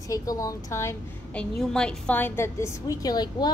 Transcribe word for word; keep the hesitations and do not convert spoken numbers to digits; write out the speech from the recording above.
Take a long time, and you might find that this week you're like, wow.